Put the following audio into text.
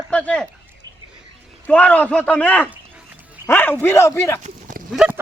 છે. ચોરો છો તમે? હા, ઊભી રહો, ઊભી રહો. ઊભી રહો.